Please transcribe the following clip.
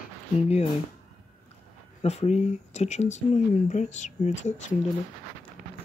Immediately. Referee Touch on some press.